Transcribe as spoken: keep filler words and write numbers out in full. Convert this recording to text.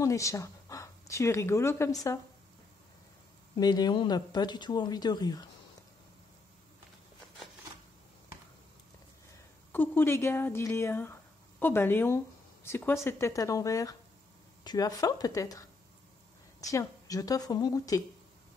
Mon chat, tu es rigolo comme ça. Mais Léon n'a pas du tout envie de rire. Coucou les gars, dit Léa. Oh ben Léon, c'est quoi cette tête à l'envers? Tu as faim peut-être? Tiens, je t'offre mon goûter.